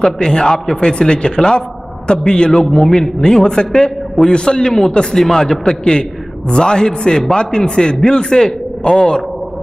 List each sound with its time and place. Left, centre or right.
0.2 s a man's voice: left
2.6 s a man's voice: centre
2.9 s a man's voice: centre